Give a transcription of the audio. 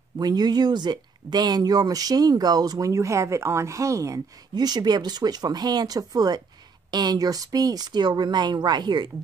when you use it than your machine goes when you have it on hand. You should be able to switch from hand to foot and your speed still remain right here.